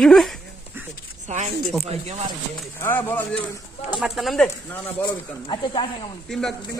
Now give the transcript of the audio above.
না না বলো। আচ্ছা। তিন।